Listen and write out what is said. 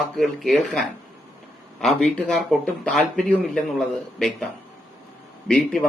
വാക്കുകൾ കേൾക്കാൻ ആ വീട്ടുകാർക്കൊട്ടും താല്പര്യവുമില്ലെന്നുള്ളത് വ്യക്തം. വീട്ടിൽ.